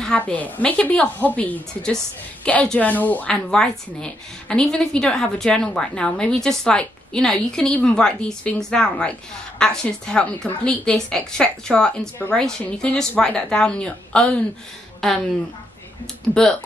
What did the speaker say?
Habit. Make it be a hobby to just get a journal and write in it. And even if you don't have a journal right now, maybe just like, you know, you can even write these things down, like actions to help me complete this, etc., inspiration. You can just write that down in your own book.